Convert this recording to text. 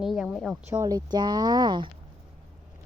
นี้ยังไม่ออกช่อเลยจ้า